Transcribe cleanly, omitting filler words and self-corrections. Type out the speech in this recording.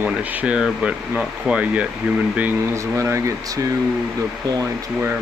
Want to share, but not quite yet, human beings. When I get to the point where